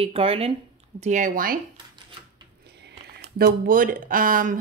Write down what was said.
Garland DIY. The wood